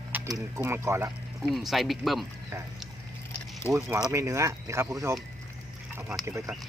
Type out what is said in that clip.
กินกุ้งมังกรแล้ว กุ้งไซส์บิ๊กเบิ้ม ใช่ อุ้ยหัวก็ไม่เนื้อนี่ครับคุณผู้ชม เอาหัวเก็บไว้ก่อน